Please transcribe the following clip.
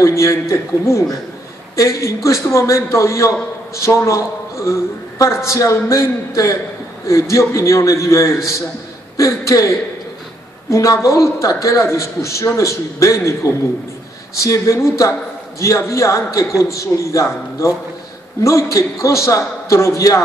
Niente è comune. E in questo momento io sono parzialmente di opinione diversa, perché una volta che la discussione sui beni comuni si è venuta via via anche consolidando, noi che cosa troviamo?